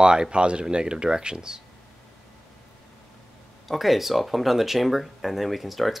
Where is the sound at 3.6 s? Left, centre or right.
Centre.